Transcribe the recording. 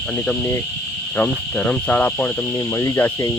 અને તમને ધર્મશાળા પણ તમને મળી જશે.